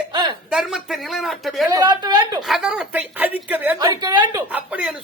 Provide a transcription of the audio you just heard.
தர்மத்தை நிலைநாட்ட வேண்டும், அதர்மத்தை அழிக்க வேண்டும், அப்படி என்று.